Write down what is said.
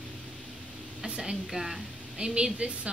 Asaan Ka? I made this song.